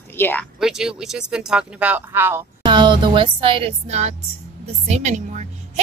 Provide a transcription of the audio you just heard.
Yeah, we just been talking about how the West Side is not the same anymore.